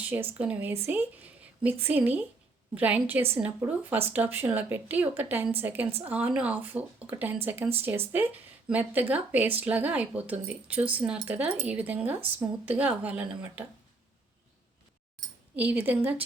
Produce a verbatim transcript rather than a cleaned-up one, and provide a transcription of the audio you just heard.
చేసుకొని వేసి మిక్సీని గ్రైండ్ చేసినప్పుడు ఫస్ట్ ఆప్షన్లో పెట్టి ఒక ten seconds on off ఒక టెన్ సెకండ్స్ చేస్తే మెత్తగా పేస్ట్ లాగా అయిపోతుంది. చూస్తున్నారు కదా, ఈ విధంగా స్మూత్గా అవ్వాలన్నమాట. ఈ విధంగా.